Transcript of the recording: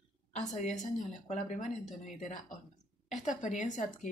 Hace 10 años en la escuela primaria Antonio Guiteras Olmos. Esta experiencia adquirí.